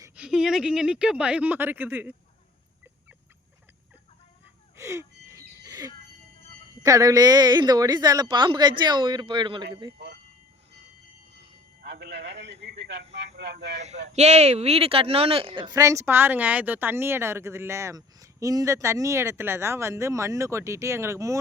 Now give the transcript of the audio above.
எனக்கு இங்கே நிற்க பயமாக இருக்குது. கடவுளே, இந்த ஒடிசால பாம்பு கட்சி அவன் உயிர் போயிடும் இருக்குது. ஏய், வீடு கட்டணும்னு ஃப்ரெண்ட்ஸ் பாருங்க, இதோ தண்ணி இடம் இருக்குதுல்ல, இந்த தண்ணி இடத்துல தான் வந்து மண் கொட்டிட்டு எங்களுக்கு 3.